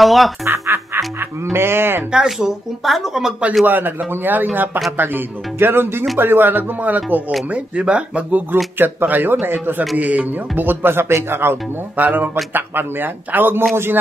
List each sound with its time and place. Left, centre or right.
0.0 s speech: centre
0.7 s a sound: right
2.1 s speech: centre
3.6 s music: right
4.9 s speech: right
6.1 s music: right
7.5 s speech: right
8.7 s music: right
11.2 s speech: right
12.0 s music: right
12.5 s speech: right